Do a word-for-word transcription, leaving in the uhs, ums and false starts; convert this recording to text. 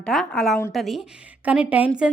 అలా ఉంటుంది. కానీ టైం సెన్స్.